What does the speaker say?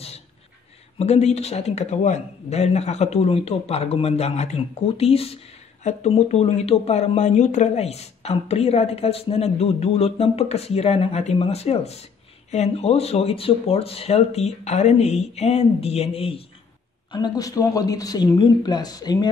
Maganda ito sa ating katawan dahil nakakatulong ito para gumanda ang ating kutis at tumutulong ito para ma-neutralize ang free radicals na nagdudulot ng pagkasira ng ating mga cells. And also, it supports healthy RNA and DNA. Ang nagustuhan ko dito sa Immune Plus ay